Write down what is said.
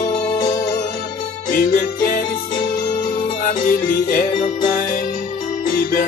We will cherish you until the end of time.